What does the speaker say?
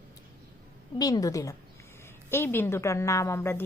বিন্দু দিলাম। এই বিন্দুটার নাম আমরা।